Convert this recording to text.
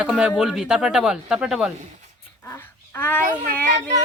এরকম ভাবে বলবি। তারপর এটা বল, তারপর এটা বল। I have.